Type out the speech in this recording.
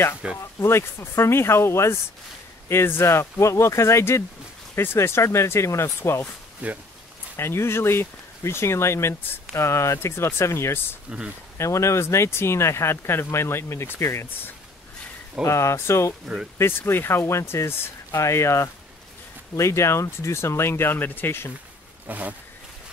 Yeah. Okay. Well, like for me, how it was is, well, because I did, basically I started meditating when I was 12. Yeah. And usually reaching enlightenment takes about 7 years. Mm-hmm. And when I was 19, I had kind of my enlightenment experience. Oh. So basically how it went is I lay down to do some laying down meditation. Uh-huh.